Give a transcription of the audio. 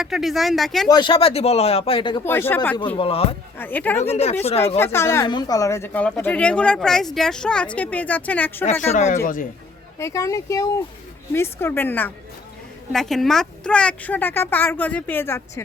একটা ডিজাইন দেখেন। পয়সা পাতি বলা হয় আপা এটাকে, পয়সা পাতি বলা হয়। আর এটারও কিন্তু বেশ কয়েকটা colour. Lemon colour, এই যে কালারটা। এটা রেগুলার প্রাইস 150, আজকে পেয়ে যাচ্ছেন 100 টাকা গজে। এই কারণে কেউ মিস করবেন না। দেখেন মাত্র 100 টাকা পার গজে পেয়ে যাচ্ছেন।